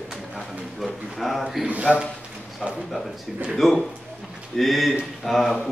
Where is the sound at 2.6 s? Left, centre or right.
Centre.